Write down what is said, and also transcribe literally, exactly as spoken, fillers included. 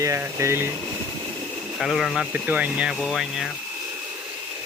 Daily கழுவுலன்னா திட்டுவாங்க, போவாங்க.